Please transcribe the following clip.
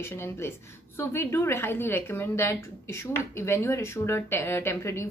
In place. So we do highly recommend that when you are issued a temporary